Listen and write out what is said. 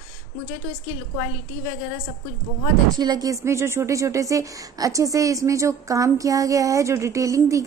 मुझे तो इसकी क्वालिटी वगैरह सब कुछ बहुत अच्छी लगी। इसमें जो छोटे छोटे से अच्छे से इसमें जो काम किया गया है, जो डिटेलिंग दी।